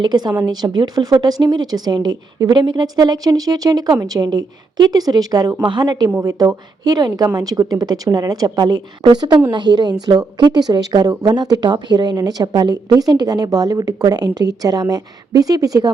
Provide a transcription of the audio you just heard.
పెళ్లికి సంబంధించిన బ్యూటిఫుల్ ఫొటోస్ని మీరు చూసేయండి. ఈ వీడియో మీకు నచ్చితే లైక్ చేయండి, షేర్ చేయండి, కామెంట్ చేయండి. కీర్తి సురేష్ గారు మహానటి మూవీతో హీరోయిన్గా మంచి గుర్తింపు తెచ్చుకున్నారని చెప్పాలి. ప్రస్తుతం ఉన్న హీరోయిన్స్లో కీర్తి సురేష్ గారు one of the top heroine అనే చెప్పాలి. రీసెంట్గానే బాలీవుడ్కి కూడా ఎంట్రీ ఇచ్చారు ఆమె. బిజీ బిజీగా.